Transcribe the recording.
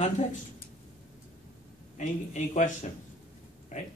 Context? Any questions? Right?